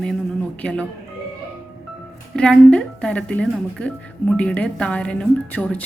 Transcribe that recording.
എന്നൊന്ന് നോക്കിയാലോ. രണ്ട് തരത്തിൽ നമുക്ക് മുടിയുടെ താരനും ചൊറിച്ചിലും.